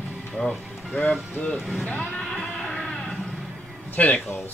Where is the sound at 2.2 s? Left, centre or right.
Centre.